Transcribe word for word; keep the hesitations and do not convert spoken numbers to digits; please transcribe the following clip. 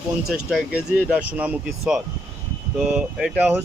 পঞ্চাশ টাকা কেজি, এটা সোনামুখী সর। তো এটা হচ্ছে।